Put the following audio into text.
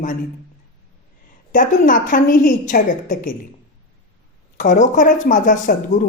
मानीत. त्यातून नाथांनी ही इच्छा व्यक्त केली, खरोखरच माझा सद्गुरू.